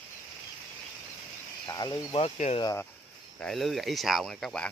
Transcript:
Xả lưới bớt chứ để lưới gãy xào nha các bạn.